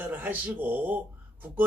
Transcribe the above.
하시고 국권.